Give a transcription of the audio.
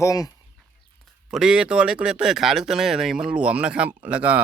พง พอดีตัว regulator ขา regulator นี่มันหลวมนะครับ แล้วก็